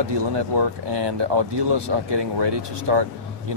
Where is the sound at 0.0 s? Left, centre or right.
Right.